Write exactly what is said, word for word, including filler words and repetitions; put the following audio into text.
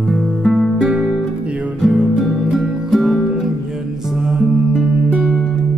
Yêu nước khóc nhân gian.